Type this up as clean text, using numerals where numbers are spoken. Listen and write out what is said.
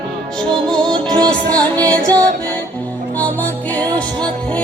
সমুদ্র স্নানে যাবে আমাকেও সাথে।